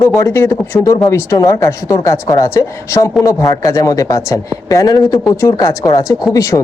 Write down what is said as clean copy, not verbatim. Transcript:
পুরো বডিতে কিন্তু খুব সুন্দরভাবে স্টোন ওয়ার্ক আর সুতোর কাজ করা আছে, সম্পূর্ণ ভরাট কাজের মধ্যে পাচ্ছেন। প্যানেলে কিন্তু প্রচুর কাজ করা আছে, খুবই সুন্দর।